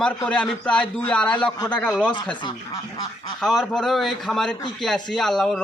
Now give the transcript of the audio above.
খামার করে আমি প্রায় 2-2.5 লক্ষ টাকা লস খাচ্ছি। খাওয়ার পরেও এই খামারে টিকে আছি আল্লাহর।